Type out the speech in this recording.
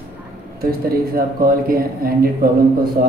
तो इस तरीके से आप कॉल के एंडेड प्रॉब्लम को सॉल्व।